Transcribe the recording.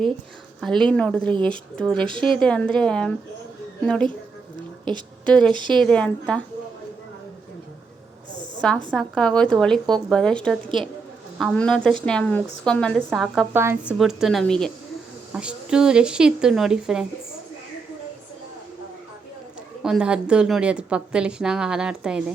ಅಲ್ಲಿ ನೋಡಿದ್ರೆ ಎಷ್ಟು ರಶ್ ಇದೆ ಅಂದರೆ, ನೋಡಿ ಎಷ್ಟು ರಶ್ ಇದೆ ಅಂತ. ಸಾಕು ಸಾಕಾಗೋಯ್ತು ಒಳಗೆ ಹೋಗಿ ಬರೋಷ್ಟೊತ್ತಿಗೆ. ಅಮ್ಮನವ್ರ ದರ್ಶನ ಮುಗಿಸ್ಕೊಂಬಂದು ಸಾಕಪ್ಪ ಅನಿಸ್ಬಿಡ್ತು ನಮಗೆ, ಅಷ್ಟು ರಶ್ ಇತ್ತು ನೋಡಿ ಫ್ರೆಂಡ್ಸ್. ಒಂದು ಹದ್ದು ನೋಡಿ ಅದ್ರ ಪಕ್ಕದಲ್ಲಿ ಚೆನ್ನಾಗಿ ಹಾರಾಡ್ತಾ ಇದೆ.